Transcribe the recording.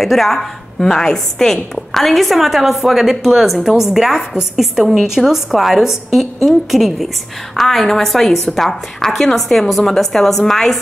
Durar mais tempo. Além disso, é uma tela Full HD Plus, então os gráficos estão nítidos, claros e incríveis. Ah, e não é só isso, tá? Aqui nós temos uma das telas mais